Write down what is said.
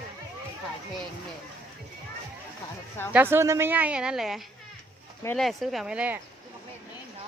ขายแพงเนี่ย ขาย เจ้าซื้อนั่นไม่ใหญ่อันนั้นแหละ แม่แร่ซื้อแบบแม่แร่ ซื้อบักเล่นนี่เนา